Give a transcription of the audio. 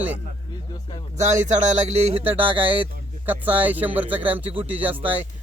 जाळी चढायला लागली, इथं डाग आहेत, कच्चा आहे, 100 ग्रॅमची गुटी जास्त आहे.